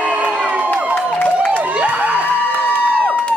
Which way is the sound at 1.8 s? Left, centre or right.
Right.